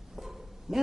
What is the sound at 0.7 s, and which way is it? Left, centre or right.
Speech, centre.